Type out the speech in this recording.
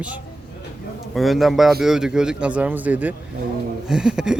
O yönden bayağı bir övdük övdük, nazarımız değdi.